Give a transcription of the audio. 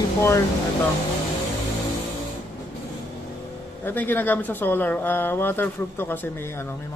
4, ito. Ito yung ginagamit sa solar. Waterproof to kasi may ano, may